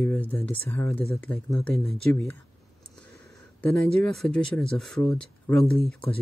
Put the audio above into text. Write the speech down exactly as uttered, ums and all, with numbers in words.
Areas than the Sahara Desert like northern Nigeria. The Nigeria Federation is a fraud wrongly constituted.